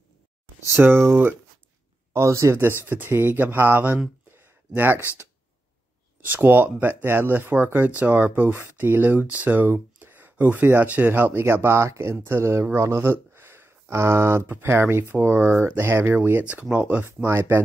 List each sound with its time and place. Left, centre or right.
0.7 s speech: right
2.8 s speech: right
4.3 s a sound: right
6.2 s speech: right